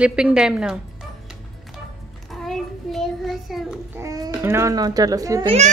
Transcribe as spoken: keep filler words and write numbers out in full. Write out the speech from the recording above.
Sleeping time now. I'll play for some time. No, no, chalo, sleeping time.